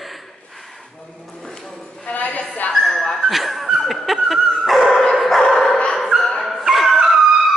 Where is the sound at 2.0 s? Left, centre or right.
Left.